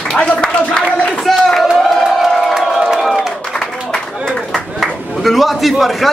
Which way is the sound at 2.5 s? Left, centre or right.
Centre.